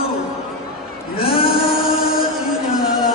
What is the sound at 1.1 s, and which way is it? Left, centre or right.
Music, left.